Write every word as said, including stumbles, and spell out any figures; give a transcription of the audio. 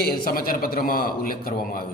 સમાચાર પત્રમાં ઉલ્લેખ કરવામાં આવ્યો.